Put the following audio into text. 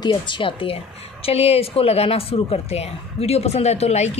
ही अच्छी आती है। चलिए इसको लगाना शुरू करते हैं। वीडियो पसंद आए तो लाइक।